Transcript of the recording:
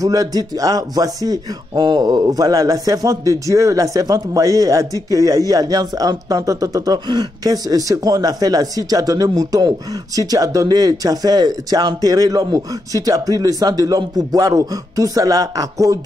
Vous leur dites, ah, voici, voilà, la servante de Dieu, la servante Moyer a dit qu'il y a eu alliance en tant, tant, tant, tant, tant. Qu'est-ce qu'on a fait là? Si tu as donné mouton, si tu as donné, tu as fait, tu as enterré l'homme, si tu as pris le sang de l'homme pour boire, tout ça là, à cause